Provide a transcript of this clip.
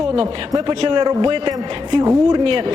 Ми почали робити фігурні.